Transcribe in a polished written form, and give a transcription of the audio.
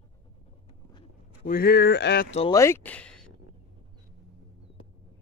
We're here at the lake.